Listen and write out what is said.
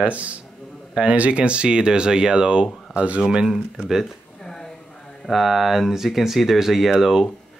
S. And as you can see, there's a yellow. I'll zoom in a bit. And as you can see, there's a yellow.